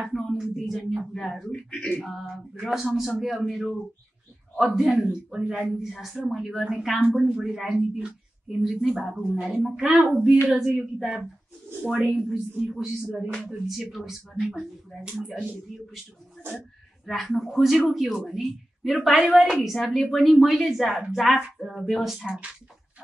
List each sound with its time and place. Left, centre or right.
0.0 s a sound: centre
0.4 s a woman's voice: centre
1.7 s a sound: centre
2.0 s a woman's voice: centre
4.9 s speech: right
5.5 s a woman's voice: centre
16.5 s a woman's voice: centre